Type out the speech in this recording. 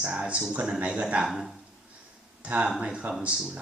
ษาสูงขนาดไหนก็ตามนะ ถ้าไม่เข้ามาสู่หลัก